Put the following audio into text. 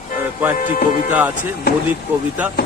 কয়েকটি কবিতা আছে, মৌলিক কবিতা।